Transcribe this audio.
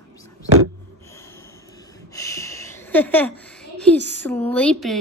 He's sleeping.